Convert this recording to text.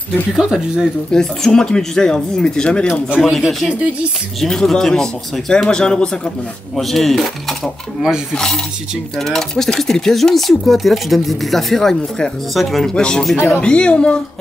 Depuis quand t'as du zay, toi? C'est toujours moi qui mets du zay, hein. Vous, vous mettez jamais rien. Ah, moi, les gars, j'ai mis de côté, moi, pour ça. Eh, moi j'ai 1,50 € maintenant. Moi j'ai. Attends. Moi j'ai fait du babysitting tout à l'heure. Ouais, t'as cru que c'était les pièces jaunes ici ou quoi? T'es là, tu donnes de la ferraille, mon frère. C'est ça qui va nous faire manger. Je mettais un billet au moins.